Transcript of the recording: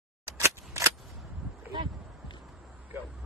Okay. Go.